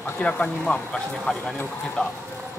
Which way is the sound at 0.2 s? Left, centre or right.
Centre.